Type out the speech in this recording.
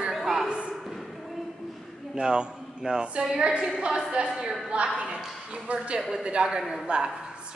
Across. No, no. So you're too close, Dusty, you're blocking it. You worked it with the dog on your left.